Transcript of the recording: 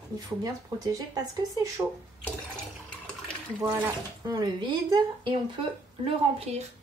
Il faut bien se protéger parce que c'est chaud. Voilà, on le vide et on peut le remplir.